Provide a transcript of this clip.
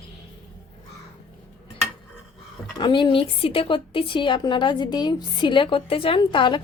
আমি মিক্সিতে করতেছি, আপনারা যদি সিলে করতে চান তাহলে।